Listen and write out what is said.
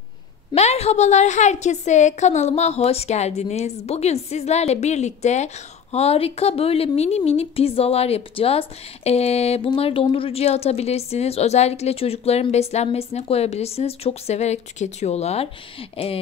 Merhabalar herkese, kanalıma hoş geldiniz. Bugün sizlerle birlikte harika böyle mini mini pizzalar yapacağız. Bunları dondurucuya atabilirsiniz. Özellikle çocukların beslenmesine koyabilirsiniz. Çok severek tüketiyorlar.